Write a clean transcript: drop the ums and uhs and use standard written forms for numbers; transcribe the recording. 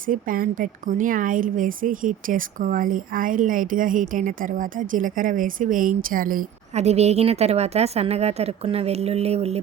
Pan పెట్టుకొని oil వేసి heat చేసుకోవాలి. ఆయిల్ లైట్గా హీట్ అయిన తర్వాత జీలకర్ర వేసి వేయించాలి. అది వేగిన తర్వాత సన్నగా తరుక్కున్న వెల్లుల్లి, ఉల్లి.